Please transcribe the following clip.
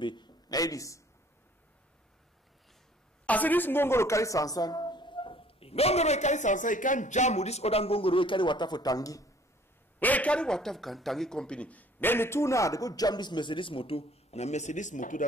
Na yi this. I say this ngongoro carry sansan. Ngongoro e carry sansan, e come jam with this other ngongoro wey carry water for tangi. Wey carry water for tangi company. Then the two now, dem go jam this Mercedes motor. Na Mercedes motor that.